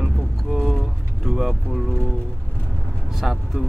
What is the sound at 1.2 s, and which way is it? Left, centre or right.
Vehicle, centre.